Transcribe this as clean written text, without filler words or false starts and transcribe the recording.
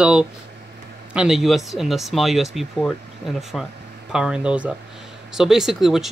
So, and the small USB port in the front, powering those up. So basically what you